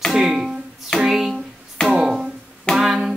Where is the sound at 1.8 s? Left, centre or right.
Centre.